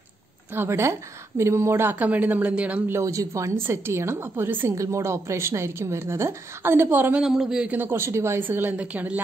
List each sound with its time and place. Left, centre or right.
0.6 s a woman's voice: right; by 2.8 s centre
2.9 s a woman's voice: right
4.7 s a woman's voice: right
7.2 s a man's voice: centre
7.7 s speech: right